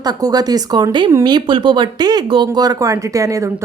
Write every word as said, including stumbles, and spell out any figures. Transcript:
తక్కువగా తీసుకోండి, మీ పులుపు బట్టి గోంగూర క్వాంటిటీ అనేది ఉంటుంది.